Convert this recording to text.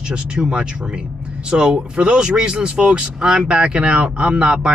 Just too much for me. So for those reasons, folks, I'm backing out. I'm not buying.